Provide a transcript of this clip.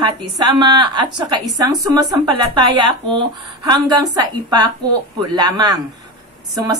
Sama at saka isang sumasampalataya ako hanggang sa ipako po lamang.